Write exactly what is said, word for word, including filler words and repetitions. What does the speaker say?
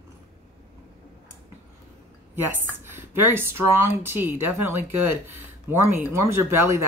Yes, very strong tea, definitely good. Warmy, warms your belly.